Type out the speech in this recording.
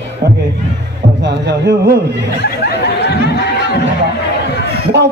Oke. Oh, salah.